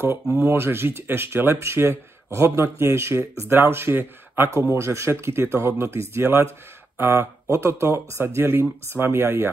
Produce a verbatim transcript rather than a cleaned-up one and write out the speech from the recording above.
môže žiť ešte lepšie, hodnotnejšie, zdravšie, ako môže všetky tieto hodnoty zdieľať. A o toto sa delím s vami aj ja.